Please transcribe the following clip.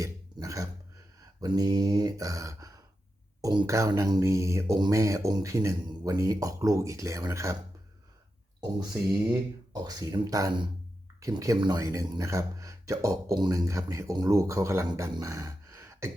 นะครับ วันนี้ องค์เก้านางนีองค์แม่องค์ที่หนึ่งวันนี้ออกลูกอีกแล้วนะครับ องค์สีออกสีน้ำตาล เข้มๆหน่อยหนึ่งนะครับ จะออกองค์หนึ่งครับเนี่ยองค์ลูกเขากำลังดันมาไอ้